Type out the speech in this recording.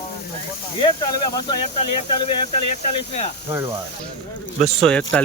41 રૂપિયા, 241, 41 રૂપિયા, 41, 41 ને. 241.